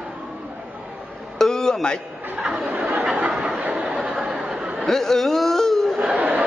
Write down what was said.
អឺហ្មងអឺ។